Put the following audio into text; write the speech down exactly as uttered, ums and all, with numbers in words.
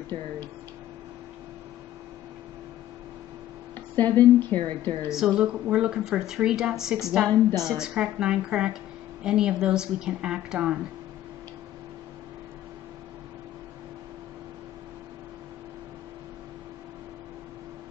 Characters. Seven characters. So look, we're looking for three dot, six dot, One dot. six crack, nine crack, any of those we can act on.